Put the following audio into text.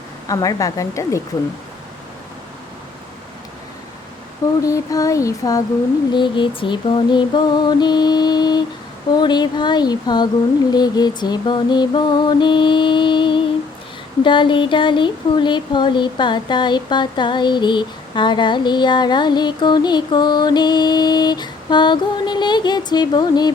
আমার বাগানটা দেখুন। ওরে ভাই ফাগুন লেগেছে বনে বনে, ওরে ভাই ফাগুন লেগেছে বনে বনে, ডালে ডালে ফুলে ফলে পাতায় পাতায় রে, আড়ালে আড়ালে কোণে কোণে ফাগুন লেগেছে বনে।